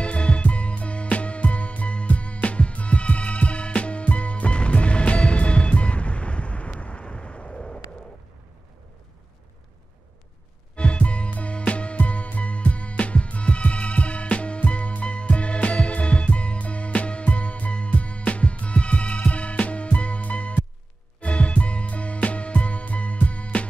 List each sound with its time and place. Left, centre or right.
0.0 s music: left
7.5 s a sound: centre
10.8 s music: left